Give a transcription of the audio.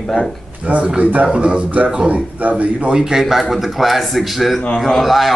Back. That's a good call. That was a good call. Definitely. You know, he came back with the classic shit. You know, Lion.